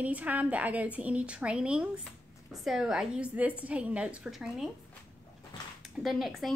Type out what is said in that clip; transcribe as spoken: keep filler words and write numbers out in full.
Anytime that I go to any trainings, so I use this to take notes for training. The next thing